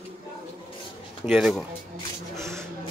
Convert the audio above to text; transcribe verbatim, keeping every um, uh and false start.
ये देखो।